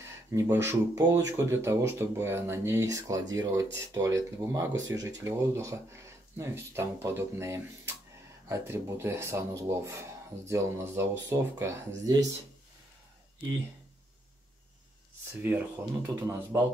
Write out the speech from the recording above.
Небольшую полочку для того, чтобы на ней складировать туалетную бумагу, освежители воздуха, ну и тому подобные атрибуты санузлов. Сделана заусовка здесь и сверху. Ну, тут у нас балкон.